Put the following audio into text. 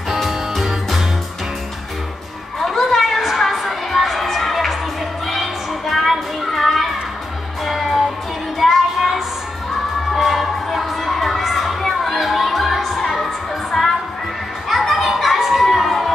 A Luda é um espaço onde nós nos podemos divertir, jogar, brincar, ter ideias, podemos ir para a piscina, ler livros, estar a descansar. Acho que